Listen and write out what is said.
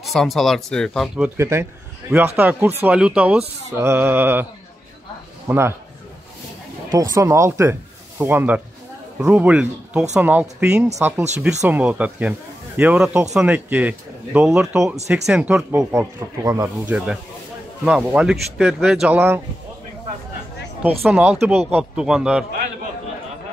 Самсаларды силерге тартып өтүп кетейин. Буякта курс валютабыз мына 96, туугандар. Рубль 96 тыйын, сатылышы 1 сом болуп атат экен. Евро 92, доллар 84 болуп калыптыр, туугандар, бул жерде. Мына валютчиктерде жалаң 96 болуп калыптыр, туугандар.